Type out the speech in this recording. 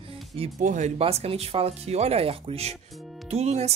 E, porra, ele basicamente fala que, olha, Hércules, tudo nessa